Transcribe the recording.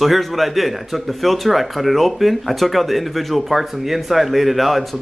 So here's what I did. I took the filter, I cut it open, I took out the individual parts on the inside, laid it out, and so